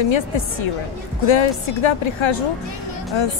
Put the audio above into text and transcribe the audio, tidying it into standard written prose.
Место силы, куда я всегда прихожу.